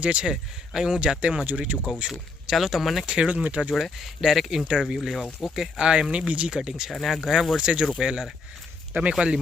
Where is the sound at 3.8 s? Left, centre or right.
Centre.